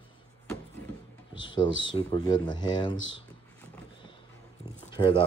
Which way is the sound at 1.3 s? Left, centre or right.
Centre.